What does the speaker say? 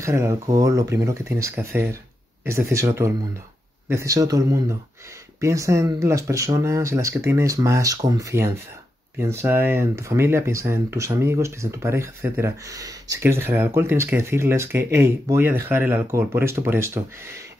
Dejar el alcohol, lo primero que tienes que hacer es decírselo a todo el mundo. Decírselo a todo el mundo. Piensa en las personas en las que tienes más confianza. Piensa en tu familia, piensa en tus amigos, piensa en tu pareja, etc. Si quieres dejar el alcohol, tienes que decirles que, hey, voy a dejar el alcohol por esto, por esto.